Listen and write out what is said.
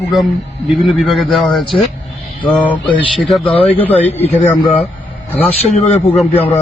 Programme বিভিন্ন বিভাগে দেওয়া হয়েছে। তো সেটার ধারাবাহিকতায় এখানে আমরা রাজশাহী বিভাগের প্রোগ্রামটি আমরা।